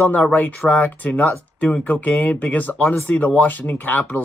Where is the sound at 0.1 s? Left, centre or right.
Left.